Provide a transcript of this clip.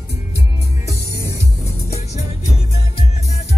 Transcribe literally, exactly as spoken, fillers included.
Deixei de beber.